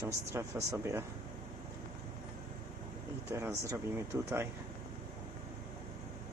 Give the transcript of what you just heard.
Strefę sobie. I teraz zrobimy tutaj.